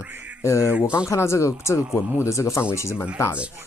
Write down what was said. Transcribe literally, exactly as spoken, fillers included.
呃，我刚看到这个这个滚木的这个范围其实蛮大的。